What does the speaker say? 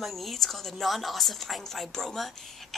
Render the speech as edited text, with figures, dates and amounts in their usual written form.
My knee, it's called a non-ossifying fibroma.